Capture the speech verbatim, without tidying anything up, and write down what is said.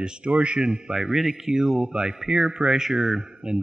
distortion, by ridicule, by peer pressure, and